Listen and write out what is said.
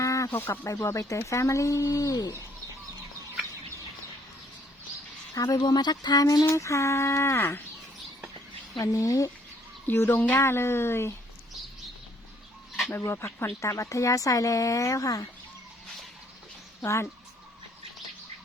พบกับใบบัวใบเตยแฟมิลี่ พาใบบัวมาทักทายแม่ๆค่ะ วันนี้ อยู่ดงหญ้าเลย ใบบัวพักผ่อนตามอัธยาศัยแล้วค่ะ ว่าน